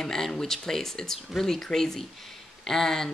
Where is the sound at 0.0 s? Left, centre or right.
Centre.